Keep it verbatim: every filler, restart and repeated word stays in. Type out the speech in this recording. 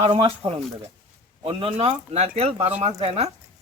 বারো মাস ফলন দেবে। অন্যান্য নারকেল বারো মাস দেয় না।